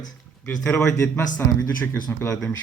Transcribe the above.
1 terabayt yetmez sana, video çekiyorsun o kadar demiş.